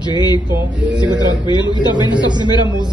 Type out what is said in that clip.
Jaycon, Sigo Tranquilo, e também na sua primeira música.